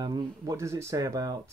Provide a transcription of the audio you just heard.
What does it say about